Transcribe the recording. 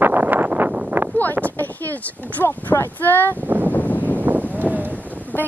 Quite a huge drop right there.